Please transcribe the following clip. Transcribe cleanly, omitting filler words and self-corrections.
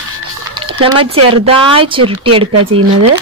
നമ്മൾ ചെറുതായി ചുരുട്ടിയെടുക്കുക ചെയ്യുന്നത്.